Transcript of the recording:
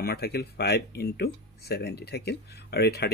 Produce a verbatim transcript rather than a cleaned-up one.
আমাৰ থাকিল five into seventy থাকিল আৰু এই থাৰ্টি।